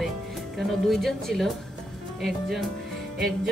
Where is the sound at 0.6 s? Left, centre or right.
Centre.